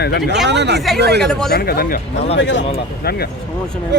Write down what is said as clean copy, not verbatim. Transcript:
কেমন ডিজাইন হয়ে গেল বলেন। জানগা জানগা মালা মালা জানগা। সমস্যা নেই।